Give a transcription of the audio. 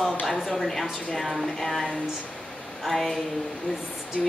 I was over in Amsterdam and I was doing